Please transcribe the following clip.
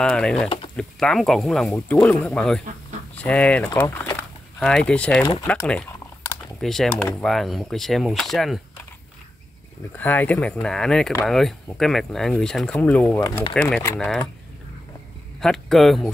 Đây nè, được 8 con khủng long bạo chúa luôn các bạn ơi. Xe là có hai cây xe múc đất nè, một cây xe màu vàng, một cây xe màu xanh. Được hai cái mặt nạ này các bạn ơi, một cái mặt nạ người xanh khổng lồ và một cái mặt nạ hacker màu.